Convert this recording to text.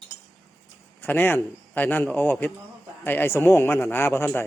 คะแนนไอ้นั่นเอาว่าผิด ไอ้ชั่วโมงมันน่ะนะ บ่ทันได้